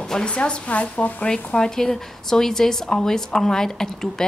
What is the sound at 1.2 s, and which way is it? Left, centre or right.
A woman's voice, centre.